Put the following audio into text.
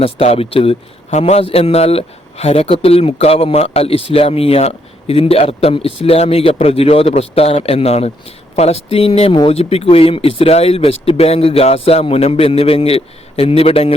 സ്ഥാപിച്ചത്. ഹമാസ് എന്നാൽ ഹരക്കത്തുൽ മുഖാവമ അൽ ഇസ്ലാമിയ. ഇതിന്റെ അർത്ഥം ഇസ്ലാമിക പ്രതിരോധ പ്രസ്ഥാനം എന്നാണ്. ഫലസ്തീനെ മോചിപ്പിക്കുകയും Israel, west bank, Gaza മുനമ്പ് എന്നിവിടങ്ങളിൽ.